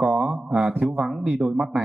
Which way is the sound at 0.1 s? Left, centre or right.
Right.